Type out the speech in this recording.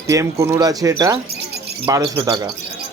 টেম কনুর আছে, এটা 1200 টাকা।